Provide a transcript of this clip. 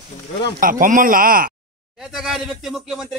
పొమ్మల్లా. చేతగాని వ్యక్తి ముఖ్యమంత్రి.